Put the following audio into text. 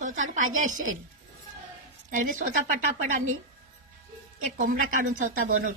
स्वतः पाहिजे असेल तर मी स्वतः पटापट आम्ही एक कोंबडा काढून स्वतः बनवतो.